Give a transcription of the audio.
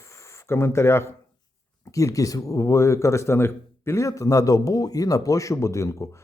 В коментарях кількість використаних пелет на добу і на площу будинку.